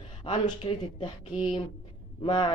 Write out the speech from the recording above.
عن مشكلة التحكيم مع.